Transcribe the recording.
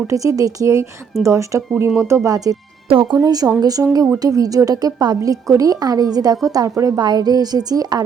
উঠেছি, দেখি ওই 10টা 20 মতো বাজে। তখন ওই সঙ্গে সঙ্গে উঠে ভিডিওটাকে পাবলিক করি। আর এই যে দেখো তারপরে বাইরে এসেছি। আর